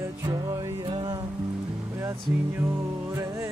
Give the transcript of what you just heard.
Gioia, Signore.